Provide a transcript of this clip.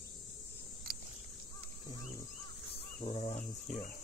Around here.